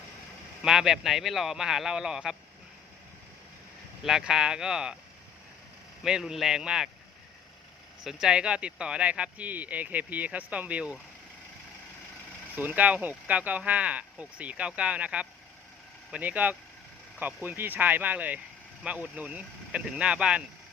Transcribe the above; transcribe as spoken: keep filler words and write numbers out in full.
มาแบบไหนไม่หล่อมาหาเราหล่อครับ ราคาก็ไม่รุนแรงมาก สนใจก็ติดต่อได้ครับที่ A K P Custom Wheel ศูนย์ เก้า หก เก้า เก้า ห้า หก สี่ เก้า เก้า นะครับ วันนี้ก็ขอบคุณพี่ชายมากเลย มาอุดหนุนกันถึงหน้าบ้าน